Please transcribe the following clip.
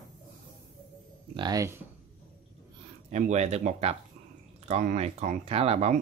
Đây, em què được một cặp. Con này còn khá là bóng.